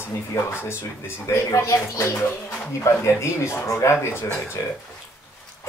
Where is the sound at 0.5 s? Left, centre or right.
Left.